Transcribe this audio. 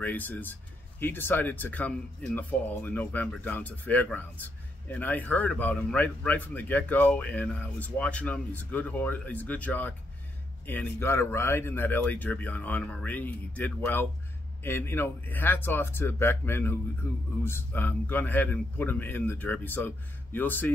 Races. He decided to come in the fall, in November, down to Fairgrounds. And I heard about him right from the get-go, and I was watching him. He's a good horse, he's a good jock, and he got a ride in that LA Derby on Anamarie. He did well. And, you know, hats off to Beckman, who's gone ahead and put him in the Derby. So you'll see.